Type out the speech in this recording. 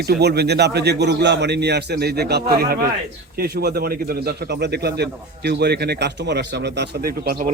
একটু বলবেন যে না, আপনি যে গরুগুলা মানে নিয়ে আসছেন এই যে গাবতলী হাটে, সেই সুবাদে মানে কি ধরেন। দর্শক, আমরা দেখলাম যে টিউবার এখানে কাস্টমার আসছে, আমরা তার সাথে একটু কথা বলার।